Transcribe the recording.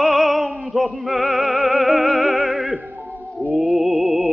Kom tot mij.